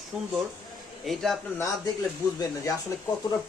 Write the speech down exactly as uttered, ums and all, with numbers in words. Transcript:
সুন্দর, এইটা আপনি না দেখলে বুঝবেন না যে আসলে কতটা।